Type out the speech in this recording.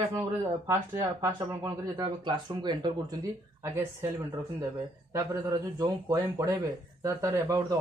ଆପଣଙ୍କର ଫାଷ୍ଟ ଆପଣ କ'ଣ କରିବେ? ଯେତେବେଳେ କ୍ଲାସରୁମ୍କୁ ଏଣ୍ଟର କରୁଛନ୍ତି, ଆଗେ ସେଲ୍ଫ ଇଣ୍ଟ୍ରୋଡକ୍ସନ୍ ଦେବେ। ତାପରେ ଧର ଯେଉଁ ପଏମ୍ ପଢ଼େଇବେ, ତାର ଏବାଉଟ୍ the.